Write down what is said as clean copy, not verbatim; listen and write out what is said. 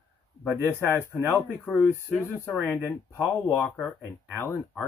But this has Penelope Cruz, Susan Sarandon, Paul Walker, and Alan